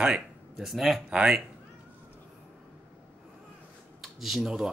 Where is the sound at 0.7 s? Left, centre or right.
Centre.